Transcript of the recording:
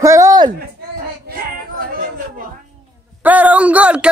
Fue gol. Pero un gol que